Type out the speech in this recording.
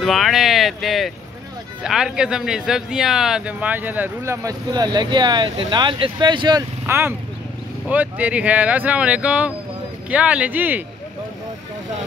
हदवाने ते हर किस्म दी सब्जियां ते माशाअल्लाह रूला मशकूला लग्या है ते नाल स्पेशल आम। ओ तेरी खैर। अस्सलाम वालेकुम, क्या हाल है जी?